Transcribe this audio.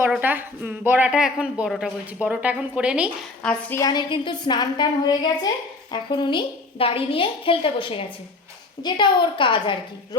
বড়াটা এখন, বড়টা বলছি, বড়টা এখন করে নিই। আর শ্রিয়ানের কিন্তু স্নান টান হয়ে গেছে, এখন উনি গাড়ি নিয়ে খেলতে বসে গেছে, যেটা ওর কাজ আর কি।